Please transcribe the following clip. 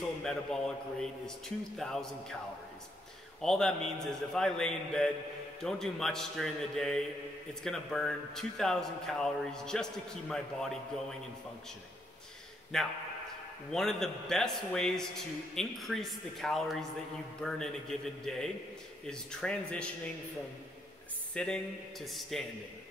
Metabolic rate is 2,000 calories. All that means is if I lay in bed, don't do much during the day, it's gonna burn 2,000 calories just to keep my body going and functioning. Now, one of the best ways to increase the calories that you burn in a given day is transitioning from sitting to standing.